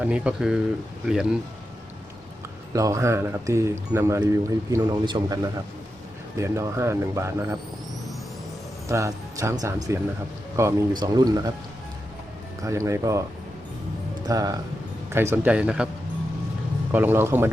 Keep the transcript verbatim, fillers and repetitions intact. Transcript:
อันนี้ก็คือเหรียญ รอห้านะครับ ที่นำมารีวิวให้พี่น้องๆได้ชมกันนะครับ เหรียญรอห้าหนึ่งบาทนะครับ ตราช้างสามเสียนนะครับ ก็มีอยู่สองรุ่นนะครับ ถ้ายังไงก็ ถ้าใครสนใจนะครับ ก็ลองลองเข้ามา